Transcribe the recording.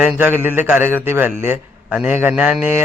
त्यांच्या गल्लीतले कार्यकर्ते बी आलेले आणि गण्याने.